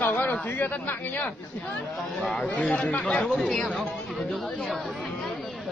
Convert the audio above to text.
Các đồng chí kia tắt mạng đi nhá.